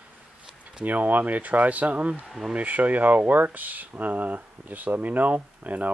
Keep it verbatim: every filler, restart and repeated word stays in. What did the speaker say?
You don't want me to try something? Let me show you how it works. Uh, just let me know, and I